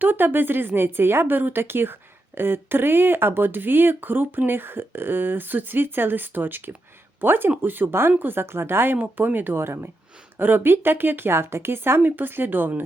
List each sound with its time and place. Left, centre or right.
0.0 s speech: right
9.0 s speech: right